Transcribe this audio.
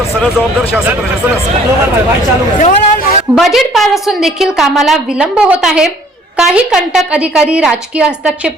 सगळं जबाबदार शासन प्रशासन असेल. बजेट पास असून देखील कामाला विलंब होत आहे. काही कंटक अधिकारी राजकीय हस्तक्षेप.